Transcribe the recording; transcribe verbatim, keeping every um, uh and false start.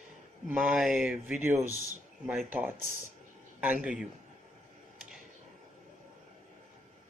My videos, my thoughts anger you.